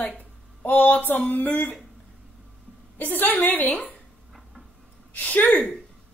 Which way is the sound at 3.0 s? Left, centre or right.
Left.